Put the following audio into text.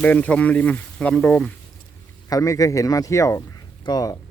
เดินชมริมลำโดม ใครไม่เคยเห็นมาเที่ยวก็